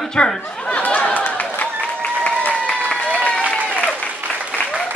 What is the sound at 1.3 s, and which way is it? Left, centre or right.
Applause, left.